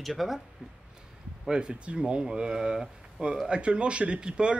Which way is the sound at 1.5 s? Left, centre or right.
Right.